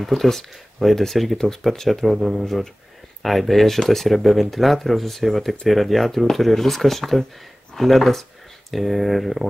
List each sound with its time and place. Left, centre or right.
0.0 s speech: centre
2.1 s speech: centre
2.4 s speech: centre